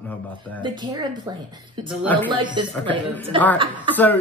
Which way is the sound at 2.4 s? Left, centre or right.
Centre.